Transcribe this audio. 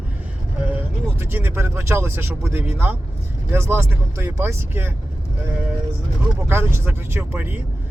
Ну, тоді не передбачалося, що буде війна. Я з власником тої пасіки, грубо кажучи, заключив парі.